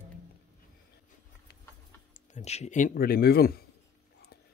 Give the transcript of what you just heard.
And she ain't really moving.